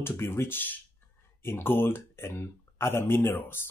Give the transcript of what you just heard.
To be rich in gold and other minerals.